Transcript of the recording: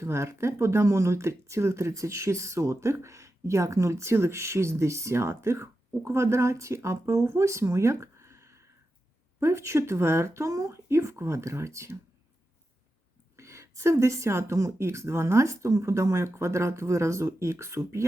Четверте подамо 0,36 як 0,6 у квадраті, а p у восьмому як p в четвертому і в квадраті. Це в десятому х дванадцятому подамо як квадрат виразу х у